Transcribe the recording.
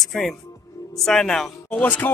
Cream. Sign out. What's going